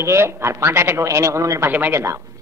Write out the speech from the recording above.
আর পাঁটাটাকে এনে উনুনের পাশে বেঁধে দাও।